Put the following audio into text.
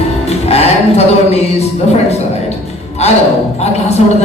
And the other one is the front side. Hello, ആ glass അവിടെ.